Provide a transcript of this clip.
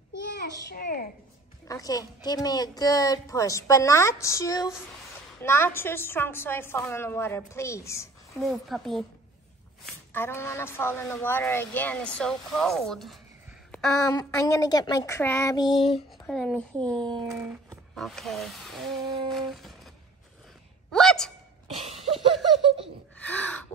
Yeah, sure. Okay, give me a good push, but not too strong so I fall in the water, please. Move, puppy. I don't want to fall in the water again. It's so cold. I'm gonna get my Krabby, put him here. Okay. What?